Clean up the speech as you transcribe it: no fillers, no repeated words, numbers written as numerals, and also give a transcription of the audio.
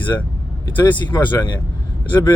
I to jest ich marzenie, żeby